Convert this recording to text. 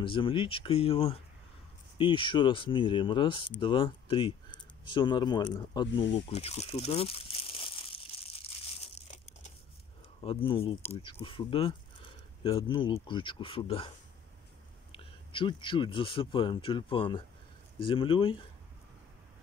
Земличкой его. И еще раз меряем. Раз, два, три. Все нормально. Одну луковичку сюда. Одну луковичку сюда. И одну луковичку сюда. Чуть-чуть засыпаем тюльпаны землей.